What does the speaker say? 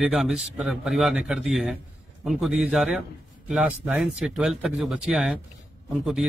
में इस परिवार ने कर दिए हैं, उनको दिए जा रहे हैं। क्लास 9 से 12 तक जो बच्चियां हैं उनको दिए।